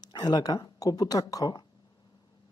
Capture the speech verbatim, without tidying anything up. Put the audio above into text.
এলাকা কপোতাক্ষ।